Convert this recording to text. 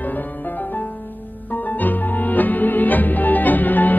(no speech)